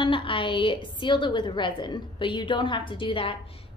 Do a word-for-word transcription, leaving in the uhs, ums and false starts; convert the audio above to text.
I sealed it with resin, but you don't have to do that.